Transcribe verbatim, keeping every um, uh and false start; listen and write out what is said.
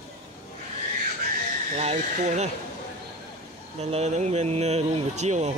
ឡើងខ្ពស់ណាស់ដល់លើហ្នឹងមានរូងប្រចៀវ។